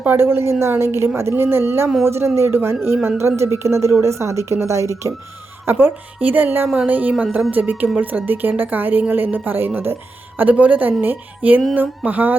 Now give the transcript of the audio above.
പാടുകളിൽ നിന്നാണെങ്കിലും അതിൽ നിന്നെല്ലാം മോചനം നേടുവാൻ ഈ മന്ത്രം ജപിക്കുന്നതിലൂടെ സാധിക്കുന്നതായിരിക്കും. അപ്പോൾ ഇതെല്ലാമാണ് ഈ മന്ത്രം ജപിക്കുമ്പോൾ ശ്രദ്ധിക്കേണ്ട കാര്യങ്ങൾ എന്ന് പറയുന്നത്. അതുപോലെ തന്നെ എന്നും.